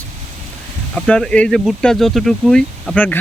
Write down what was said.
আপনার এই যে ভুট্টা যতটুকুই আপনার।